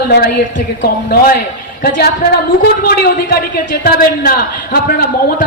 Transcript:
লড়াইয়ের থেকে কম নয়। কাজে আপনারা মুকুটমণি অধিকারীকে জেতাবেন না, আপনারা মমতা।